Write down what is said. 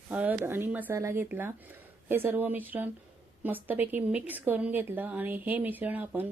हळद आणि मसाला घेतला. हे सर्व मिश्रण मस्तपैकी मिक्स करून घेतलं आणि हे मिश्रण आपण.